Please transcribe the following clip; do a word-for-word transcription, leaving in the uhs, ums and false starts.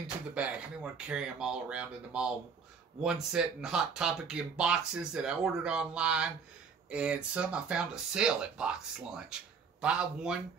Into the back. I didn't want to carry them all around in them all. One set in Hot Topic in boxes that I ordered online, and some I found a sale at BoxLunch. Buy one,